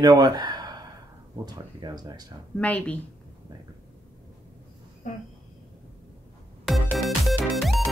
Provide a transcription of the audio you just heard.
You know what? We'll talk to you guys next time. Maybe. Maybe.